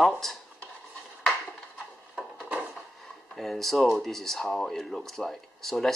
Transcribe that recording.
Out. And so this is how it looks like. So let's